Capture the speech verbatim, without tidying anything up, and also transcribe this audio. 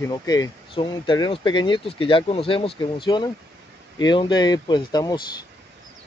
Sino que son terrenos pequeñitos que ya conocemos, que funcionan y donde pues estamos.